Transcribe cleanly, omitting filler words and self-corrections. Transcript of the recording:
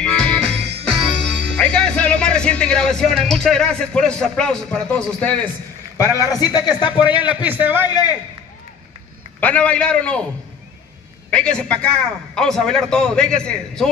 Ahí está, eso es lo más reciente en grabaciones. Muchas gracias por esos aplausos para todos ustedes. Para la racita que está por allá en la pista de baile. ¿Van a bailar o no? Véngase para acá, vamos a bailar todos, véngase.